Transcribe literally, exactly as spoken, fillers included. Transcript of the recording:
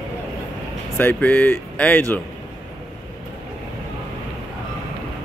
Say Pig. Angel.